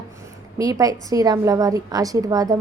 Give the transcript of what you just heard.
మీపై శ్రీరాముల వారి ఆశీర్వాదం.